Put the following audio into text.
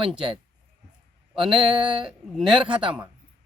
પંચાયત અને નહેર ખાતામાં.